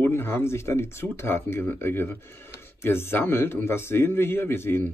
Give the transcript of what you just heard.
Haben sich dann die Zutaten gesammelt. Und was sehen wir hier? Wir sehen